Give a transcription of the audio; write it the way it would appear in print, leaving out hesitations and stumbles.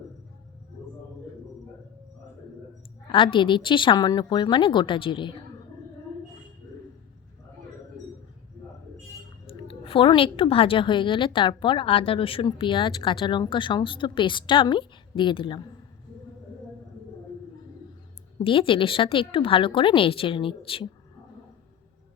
আর দিয়ে দিচ্ছি সামান্য পরিমাণে গোটা জিরে। ফোড়ন একটু ভাজা হয়ে গেলে তারপর আদা, রসুন, পেঁয়াজ, কাঁচা লঙ্কা সমস্ত পেস্টটা আমি দিয়ে দিলাম। দিয়ে তেলের সাথে একটু ভালো করে নেড়ে চেড়ে নিচ্ছি।